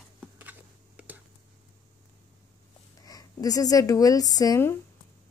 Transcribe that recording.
This is a dual SIM.